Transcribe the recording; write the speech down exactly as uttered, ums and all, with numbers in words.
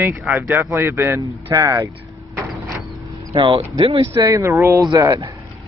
Think I've definitely been tagged. Now, didn't we say in the rules that